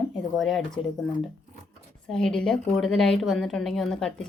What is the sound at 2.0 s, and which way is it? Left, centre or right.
A woman's voice, centre.